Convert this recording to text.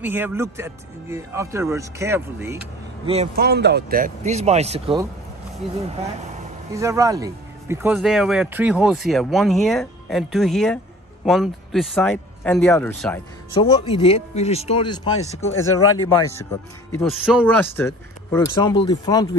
We have looked at afterwards carefully. We have found out that this bicycle is in fact is a Raleigh, because there were three holes here, one here and two here, one this side and the other side. So what we did, we restored this bicycle as a rally bicycle. It was so rusted. For example, the front wheel.